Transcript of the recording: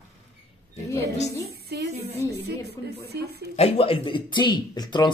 هي دي. C. دي اللي هي بيكون فوق الحرف. أيوه، ال T.